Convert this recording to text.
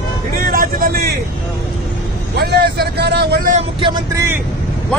ಇಡೀ ರಾಜ್ಯದಲ್ಲಿ ಒಳ್ಳೆಯ ಸರ್ಕಾರ, ಒಳ್ಳೆಯ ಮುಖ್ಯಮಂತ್ರಿ.